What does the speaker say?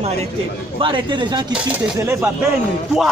M'arrêter. Va arrêter les gens qui tuent des élèves à Beni. Toi.